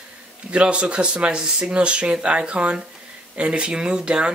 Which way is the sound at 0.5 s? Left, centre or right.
Right.